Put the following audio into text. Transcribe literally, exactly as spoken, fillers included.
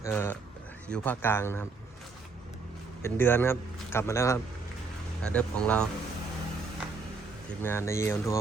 เอ่ออยู่ภาคกลางนะครับ เป็นเดือนครับ กลับมาแล้วครับ อาเดิบของเรา ทีมงานในเยอนทัวร์